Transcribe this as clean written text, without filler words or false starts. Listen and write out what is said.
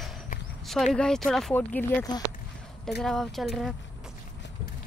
Sorry guys, थोड़ा fort गिर गया था, लेकिन अब आप चल रहे हैं।